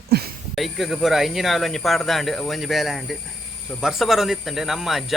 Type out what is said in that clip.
Bike ಪೂರ engine oil ಒಂಜಿ ಪಾಡ್ದಾಂಡ್, ಒಂಜಿ ಬೇಲೆ ಆಂಡ್. ಸೊ ಬರ್ಸ ಬರೊಂದಿತ್ತಂಡೆ ನಮ್ಮ.